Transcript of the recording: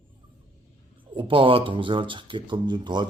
오빠와 동생을 찾게끔 좀 도와주.